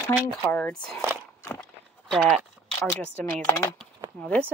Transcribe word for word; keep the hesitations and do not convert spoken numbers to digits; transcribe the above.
playing cards that are just amazing. Now this